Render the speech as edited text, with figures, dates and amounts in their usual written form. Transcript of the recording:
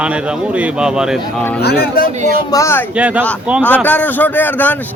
ধানের দাম, ওরে বাবারে ধান। ধানের দাম কম ভাই। কে দাম কম? 1800 টাকার ধান।